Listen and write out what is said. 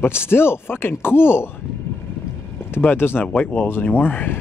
But still, fucking cool. Too bad it doesn't have white walls anymore.